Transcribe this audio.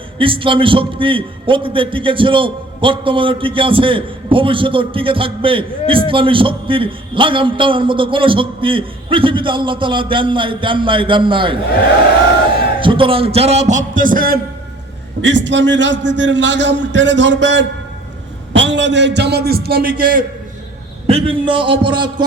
ইসলামী শক্তি অতীতে টিকে ছিল, বর্তমানে টিকে আছে, ভবিষ্যতেও টিকে থাকবে। ইসলামী শক্তির লাগাম টানার মতো কোনো শক্তি পৃথিবীতে আল্লাহ তাআলা দেন নাই, দেন নাই, দেন নাই। সুতরাং যারা ভাবতেছেন ইসলামী রাজনীতির লাগাম টেনে ধরবেন, বাংলাদেশ জামাত ইসলামীকে বিভিন্ন অপরাধ।